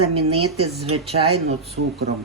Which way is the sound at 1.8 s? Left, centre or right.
Right.